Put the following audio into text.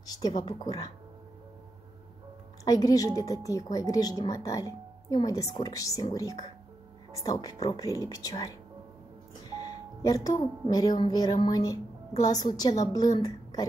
Și te va bucura. Ai grijă de tăticu, ai grijă de matale, eu mă descurc și singuric, stau pe propriile picioare. Iar tu mereu îmi vei rămâne glasul cela blând care